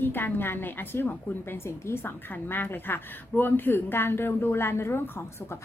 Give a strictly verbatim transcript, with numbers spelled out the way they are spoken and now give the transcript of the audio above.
การงานในอาชีพของคุณเป็นสิ่งที่สำคัญมากเลยค่ะ รวมถึงการเริ่มดูแลในเรื่องของสุขภาพ